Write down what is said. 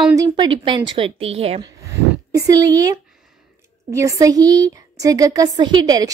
Surrounding पर depend करती है, इसलिए ये सही जगह का सही डायरेक्शन।